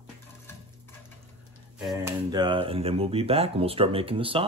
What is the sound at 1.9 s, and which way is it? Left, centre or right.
Speech, centre.